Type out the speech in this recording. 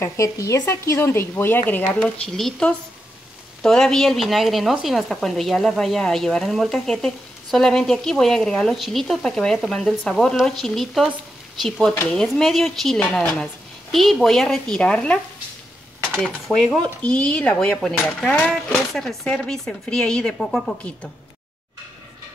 Y es aquí donde voy a agregar los chilitos. Todavía el vinagre no, sino hasta cuando ya la vaya a llevar al molcajete. Solamente aquí voy a agregar los chilitos para que vaya tomando el sabor. Los chilitos chipotle, es medio chile nada más. Y voy a retirarla del fuego y la voy a poner acá, que se reserve y se enfríe ahí de poco a poquito.